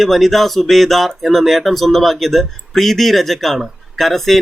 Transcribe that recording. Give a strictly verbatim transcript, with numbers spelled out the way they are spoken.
വനിതാ സുബേദാർ എന്ന നേട്ടം സ്വന്തമാക്കിയത് പ്രീതി രജക്കാണ്. കരസേന.